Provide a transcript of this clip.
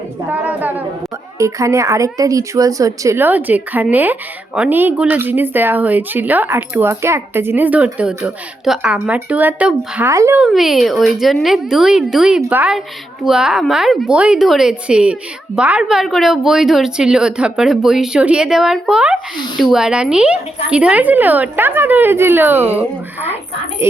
দাঁড়াও দাঁড়াও। এখানে আরেকটা রিচুয়ালস হচ্ছিল, যেখানে অনেকগুলো জিনিস দেওয়া হয়েছিল আর টুয়াকে একটা জিনিস ধরতে হতো। তো আমার টুয়া তো ভালো মেয়ে, ওই জন্যে দুইবার টুয়া আমার বই ধরেছে, বারবার করে ও বই ধরছিল। তারপরে বই সরিয়ে দেওয়ার পর টুয়া রানী কি ধরেছিল? টাকা ধরেছিল।